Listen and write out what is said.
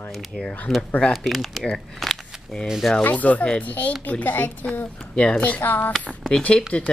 Here on the wrapping here, and we'll go ahead. Tape What do you see? To Yeah, take off. They taped it.